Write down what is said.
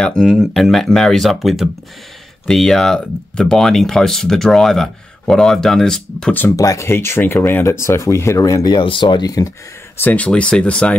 Out and marries up with the binding posts for the driver. What I've done is put some black heat shrink around it, so if we head around the other side, you can essentially see the same.